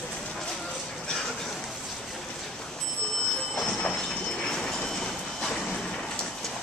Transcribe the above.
(no speech)